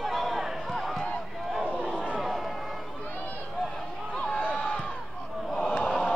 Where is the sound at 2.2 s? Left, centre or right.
Centre.